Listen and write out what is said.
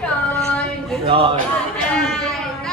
Rồi.